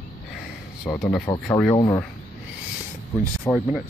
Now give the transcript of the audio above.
So I don't know if I'll carry on or go in 5 minutes.